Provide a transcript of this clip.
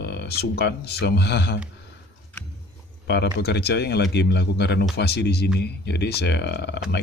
Sungkan sama para pekerja yang lagi melakukan renovasi di sini. Jadi saya naik.